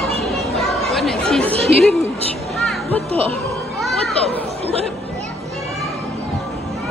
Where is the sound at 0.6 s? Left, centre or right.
Centre.